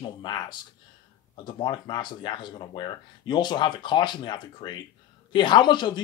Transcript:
Mask, a demonic mask that the actors are going to wear. You also have the costume they have to create. Okay, how much of